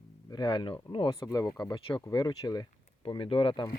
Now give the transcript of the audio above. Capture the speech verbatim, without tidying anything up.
Реально, ну, особливо кабачок виручили, помідора там.